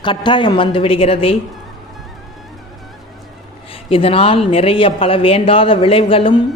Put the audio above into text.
கட்டாயம் வந்துவிடுகிறதே. இதனால் நிறைய பல வேண்டாத விளைவுகளும்.